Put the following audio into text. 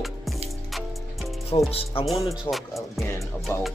Folks, I want to talk again about